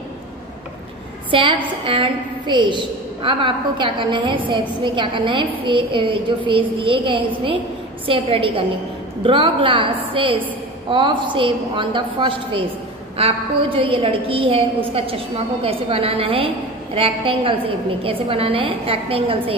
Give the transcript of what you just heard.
Shapes and face. अब आपको क्या करना है, शेप्स में क्या करना है, जो फेस दिए गए हैं इसमें शेप रेडी करनी। Draw glasses of shape on the first face. आपको जो ये लड़की है उसका चश्मा को कैसे बनाना है, रेक्टेंगल शेप में। कैसे बनाना है, रेक्टेंगल शेप।